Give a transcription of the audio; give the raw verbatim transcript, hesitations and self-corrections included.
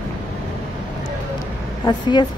Así es.